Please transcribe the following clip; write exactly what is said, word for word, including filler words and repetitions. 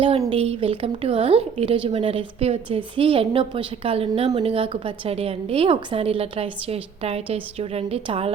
Hello అండి, welcome to all. ఈరోజు మన రెసిపీ వచ్చేసి ఎన్నో పోషకాలున్న మునగాకు పచ్చడి అండి. ఒకసారి ఇలా ట్రై చేసి ట్రై చేసి చూడండి, చాలా.